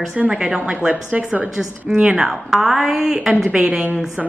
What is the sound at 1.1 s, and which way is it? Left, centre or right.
A woman's voice, right.